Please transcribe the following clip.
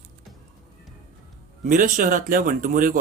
मिरज शहरातल्या वंटमुरे.